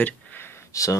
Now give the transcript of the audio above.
So.